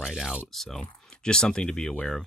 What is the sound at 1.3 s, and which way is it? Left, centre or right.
Speech, left.